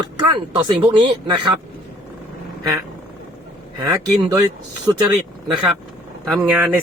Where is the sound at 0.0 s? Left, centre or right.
Right.